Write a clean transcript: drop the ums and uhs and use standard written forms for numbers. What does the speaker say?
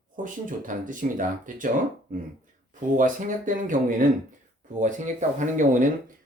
훨씬 좋다는 뜻입니다. 됐죠? 부호가 생략되는 경우에는, 부호가 생략다고 하는 경우에는.